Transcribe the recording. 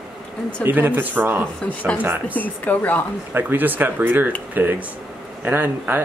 And even if it's wrong, sometimes things go wrong. Like we just got breeder pigs, and I